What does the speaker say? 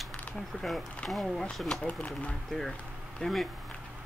I forgot. Oh, I shouldn't have opened them right there. Damn it.